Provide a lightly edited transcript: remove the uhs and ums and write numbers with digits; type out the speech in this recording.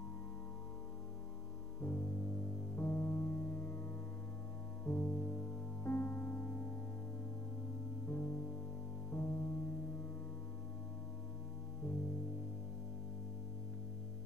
(no speech)